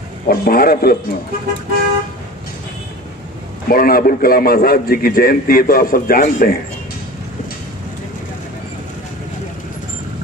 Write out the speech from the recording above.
और भारत रत्न मौलाना अबुल कलाम आजाद जी की जयंती, ये तो आप सब जानते हैं।